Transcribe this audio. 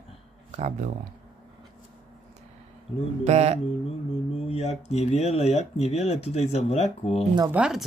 K było. Lu, lu, B. Lu, lu, lu, lu, jak niewiele tutaj zabrakło. No bardzo.